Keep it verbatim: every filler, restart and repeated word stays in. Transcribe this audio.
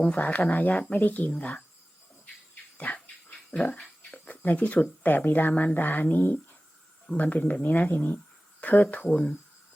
งศาคณาญาติไม่ได้กินค่ะ จ้ะ แล้ว ในที่สุดแต่บิดามารดานี้ มันเป็นแบบนี้นะทีนี้ เทิดทูน